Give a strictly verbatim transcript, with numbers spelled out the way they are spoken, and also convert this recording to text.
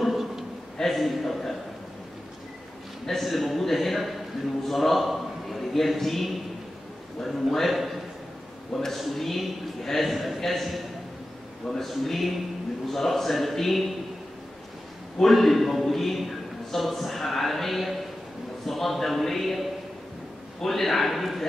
هذه الكوكبة. الناس اللي موجودة هنا من وزراء ورجال دين ونواب ومسؤولين جهاز مركزي ومسؤولين من وزراء سابقين، كل الموجودين، منظمة الصحة العالمية، منظمات دولية، كل العاملين في.